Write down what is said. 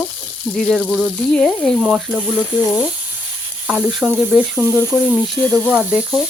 জিরের গুঁড়ো দিয়ে এই মশলাগুলোকেও আলুর সঙ্গে বেশ সুন্দর করে মিশিয়ে দেবো। আর দেখো।